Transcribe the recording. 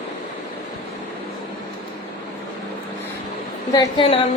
দেখেন আমি।